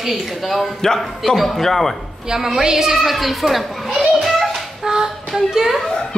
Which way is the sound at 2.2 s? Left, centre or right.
Centre.